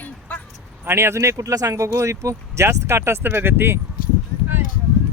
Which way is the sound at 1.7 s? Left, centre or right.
Right.